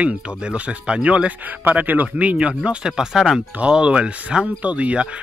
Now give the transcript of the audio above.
De los españoles para que los niños no se pasaran todo el santo día.